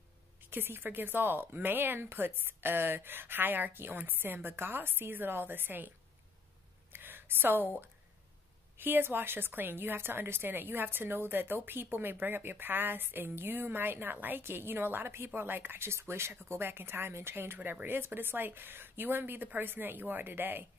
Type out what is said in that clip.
Because he forgives all. Man puts a hierarchy on sin, but God sees it all the same. So he has washed us clean. You have to understand that. You have to know that though people may bring up your past and you might not like it. A lot of people are like, I just wish I could go back in time and change whatever it is. But it's like, you wouldn't be the person that you are today.